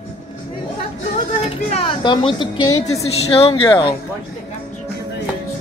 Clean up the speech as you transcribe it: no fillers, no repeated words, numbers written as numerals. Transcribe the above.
Ele tá todo arrepiado. Tá muito quente esse chão, Guel. Pode ter caco de vidro aí.